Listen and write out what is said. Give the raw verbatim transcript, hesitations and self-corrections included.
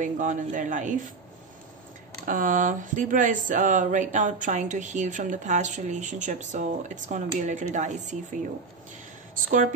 On in their life. Uh, Libra is uh, right now trying to heal from the past relationship, so it's gonna be a little dicey for you. Scorpio.